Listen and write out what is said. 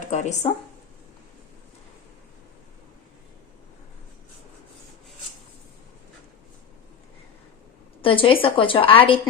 કરીશું. તો જોઈ શકો છો, આ રીતના.